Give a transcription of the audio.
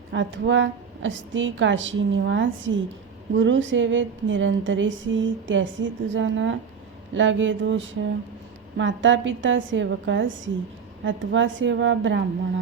अथवा असती काशी निवासी, गुरुसेवेत निरंतरेसी, त्यासी तुझा ना लागे दोष. माता पिता सेवकासी, अथवा सेवा ब्राह्मणा.